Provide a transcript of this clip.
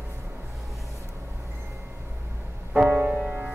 (no speech)